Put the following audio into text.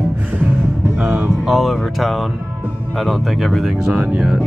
All over town. I don't think everything's on yet.